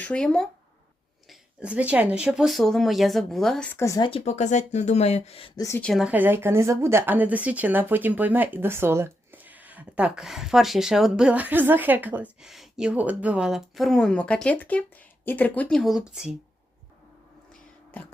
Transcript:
Шуємо. Звичайно, що посолимо, я забула сказати і показати. Ну, думаю, досвідчена хазяйка не забуде, а недосвідчена потім пойме і досоле. Так, фарш я ще відбила, аж захекалась, його відбивала. Формуємо котлетки і трикутні голубці. Так.